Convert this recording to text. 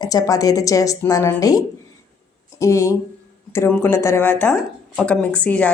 చపాతీ అయితే చేస్తున్నానండి. ఈ తురుముకున్న తర్వాత ఒక మిక్సీ జార్.